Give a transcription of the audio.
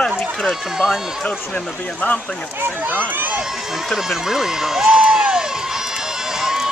He could have combined the coaching and the Vietnam thing at the same time. And it could have been really interesting.